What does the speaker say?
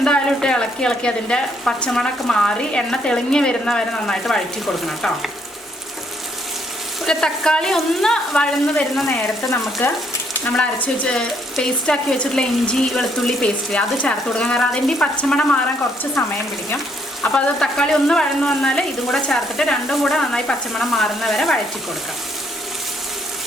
എന്തായാലും ഇട്ട് ഇളക്കി ഇളക്കി അതിന്റെ പച്ചമണമൊക്കെ മാറി എണ്ണ തെളിഞ്ഞ് വരുന്ന വരെ നന്നായിട്ട് വഴറ്റി കൊടുക്കണം കേട്ടോ. ഒരു തക്കാളി ഒന്ന് വഴന്ന് വരുന്ന നേരത്തെ നമുക്ക് നമ്മൾ അരച്ച് വെച്ച് പേസ്റ്റാക്കി വെച്ചിട്ടുള്ള ഇഞ്ചി വെളുത്തുള്ളി പേസ്റ്റ് അത് ചേർത്ത് കൊടുക്കാം. കാരണം അതിന്റെ പച്ചമണം മാറാൻ കുറച്ച് സമയം പിടിക്കും. അപ്പോൾ അത് തക്കാളി ഒന്ന് വഴന്ന് വന്നാൽ ഇതും കൂടെ ചേർത്തിട്ട് രണ്ടും കൂടെ നന്നായി പച്ചമണം മാറുന്ന വരെ വഴറ്റി കൊടുക്കാം.